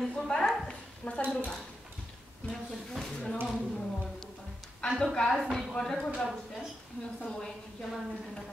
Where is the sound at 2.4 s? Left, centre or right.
Left.